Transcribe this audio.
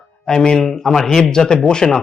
I mean আমার heap যাতে বসে না।